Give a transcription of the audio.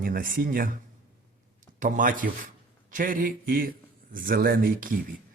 Насіння томатів чері і зелений ківі.